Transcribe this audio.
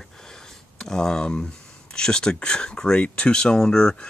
Just a great two-cylinder.